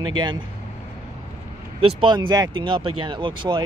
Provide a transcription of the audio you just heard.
Again. This button's acting up again, it looks like.